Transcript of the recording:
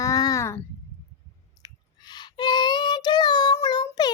และจะลงลงเป